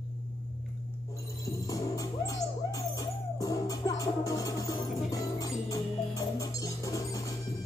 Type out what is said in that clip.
Pin.